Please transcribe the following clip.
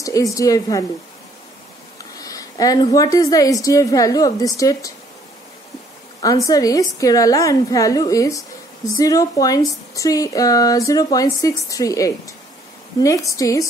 HDI value. And what is the HDI value of the state? Answer is Kerala, and value is 0.638. Next is,